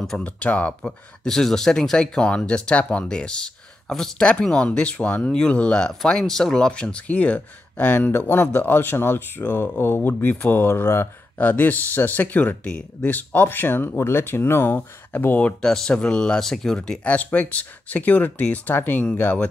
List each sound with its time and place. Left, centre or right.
0.2 s speech: centre
0.8 s speech: centre
15.6 s speech: centre